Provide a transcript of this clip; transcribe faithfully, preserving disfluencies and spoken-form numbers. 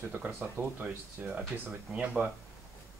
Эту красоту, то есть э, описывать небо.